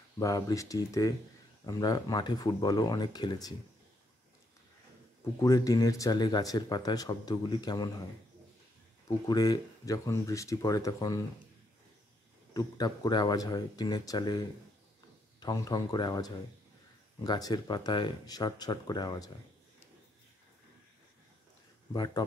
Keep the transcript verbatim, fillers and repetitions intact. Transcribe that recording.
বা বৃষ্টিতে আমরা মাঠে ফুটবলও অনেক খেলেছি। পুকুরে, টিনের চালে, গাছের পাতায় শব্দগুলি কেমন হয়? পুকুরে যখন বৃষ্টি পড়ে তখন টুপটাপ করে আওয়াজ হয়, টিনের চালে ঠং ঠং করে আওয়াজ হয়, গাছের পাতায় শট শট করে আওয়াজ হয় বা টপ।